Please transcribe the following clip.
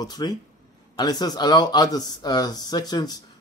3, and it says allow other sections.